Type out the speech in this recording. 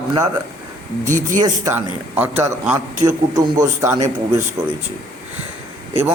আপনার দ্বিতীয় স্থানে অর্থাৎ আত্মীয় কুটুম্ব স্থানে প্রবেশ করেছে এবং।